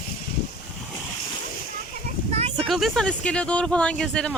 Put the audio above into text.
Sıkıldıysan iskeleye doğru falan gezelim.